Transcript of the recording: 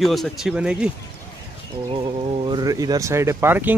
Videos अच्छी बनेगी। और इधर साइड है पार्किंग।